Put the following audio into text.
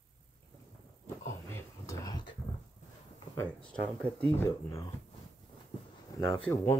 Oh man, what the heck? Alright, it's time to put these up now. Now, if you're wondering.